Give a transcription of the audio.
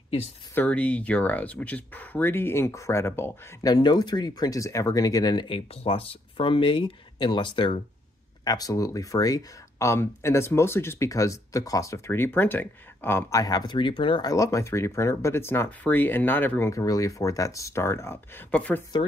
Is 30 euros, which is pretty incredible. Now, no 3D print is ever going to get an A+ from me unless they're absolutely free. And that's mostly just because the cost of 3D printing. I have a 3D printer. I love my 3D printer, but it's not free and not everyone can really afford that startup. But for 30